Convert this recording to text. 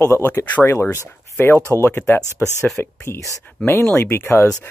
People that look at trailers fail to look at that specific piece, mainly because